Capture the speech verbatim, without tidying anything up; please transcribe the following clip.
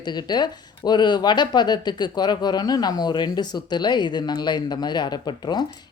சேர்த்துக்கிட்டு ஒரு வடை பதத்துக்கு கொர கொரன்னு நம்ம ஒரு ரெண்டு சுற்றுல இது நல்லா இந்த மாதிரி அரைப்பட்டுரும்.